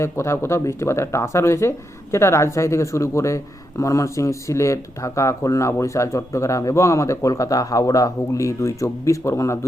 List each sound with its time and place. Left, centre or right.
0.0 s speech: left